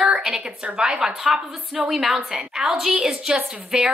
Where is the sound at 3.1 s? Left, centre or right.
Centre.